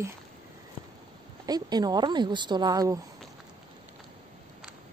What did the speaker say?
È enorme questo lago.